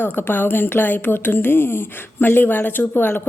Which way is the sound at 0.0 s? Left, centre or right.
Left.